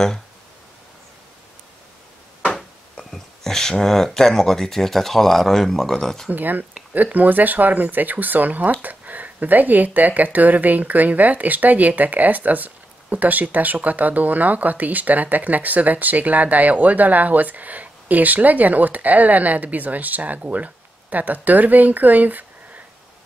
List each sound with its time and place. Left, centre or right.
3.1 s speech: centre
6.3 s speech: right